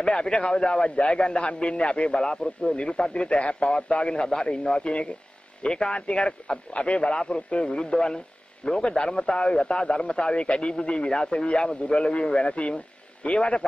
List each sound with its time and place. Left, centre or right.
0.0 s a man's voice: left